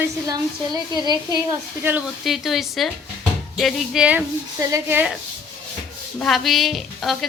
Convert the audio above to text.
হয়েছিলাম, ছেলেকে রেখেই হসপিটালে ভর্তি হইতে হয়েছে। এদিক দিয়ে ছেলেকে ভাবি ওকে।